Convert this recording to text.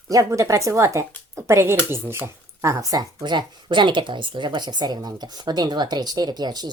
Як буде працювати, перевірю пізніше. Ага, все, вже не китайське, вже бачу, все рівненько. 1, 2, 3, 4, 5, 6.